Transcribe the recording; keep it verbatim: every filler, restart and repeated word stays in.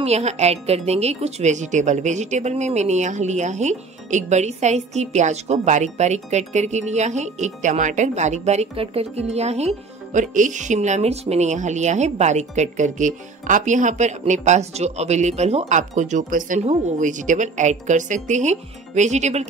हम यहाँ ऐड कर देंगे कुछ वेजिटेबल। वेजिटेबल में मैंने यहाँ लिया है एक बड़ी साइज की प्याज को बारीक बारीक कट करके लिया है, एक टमाटर बारीक बारीक कट करके लिया है और एक शिमला मिर्च मैंने यहाँ लिया है बारीक कट करके। आप यहाँ पर अपने पास जो अवेलेबल हो, आपको जो पसंद हो वो वेजिटेबल ऐड कर सकते हैं। वेजिटेबल।